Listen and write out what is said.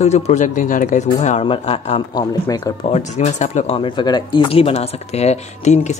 तो जो प्रोजेक्ट देने जा रहे हैं वो है armour omelette maker pot, जिसकी वजह से आप लोग ऑमलेट वगैरह ईजिली बना सकते हैं। 3 के।